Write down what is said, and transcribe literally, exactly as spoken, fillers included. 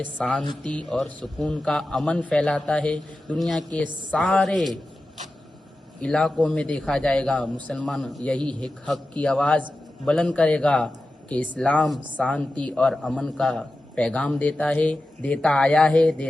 शांति और सुकून का अमन फैलाता है। दुनिया के सारे इलाकों में देखा जाएगा, मुसलमान यही एक हक की आवाज़ बुलंद करेगा कि इस्लाम शांति और अमन का पैगाम देता है, देता आया है। दे।